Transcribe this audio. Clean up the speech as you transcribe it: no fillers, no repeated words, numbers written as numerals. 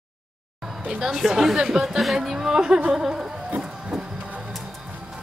We don't see the bottle anymore.